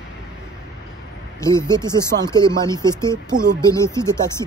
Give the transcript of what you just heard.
Les VTC sont en train de manifester pour le bénéfice des taxis.